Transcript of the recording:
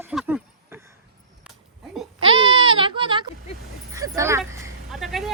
ए, दाखवा दाखवा, चला. आता कधी?